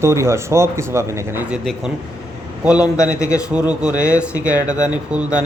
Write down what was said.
তৈরি হয় সব কিছু পাবেন এখানে। এই যে দেখুন, কলমদানি থেকে শুরু করে সিগারেটদানি, ফুলদানি।